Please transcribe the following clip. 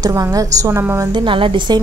கொடுத்துருவாங்க. ஸோ நம்ம வந்து நல்லா டிசைன்.